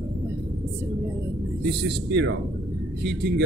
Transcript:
It's really nice. This is spiral. Heating.